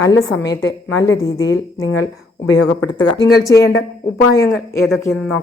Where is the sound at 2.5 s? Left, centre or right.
Left.